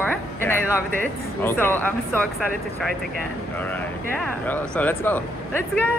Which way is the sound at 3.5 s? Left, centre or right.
Centre.